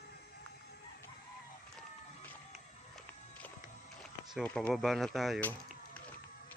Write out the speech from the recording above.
So pababa na tayo.